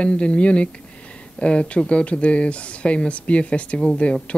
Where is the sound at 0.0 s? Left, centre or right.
Left.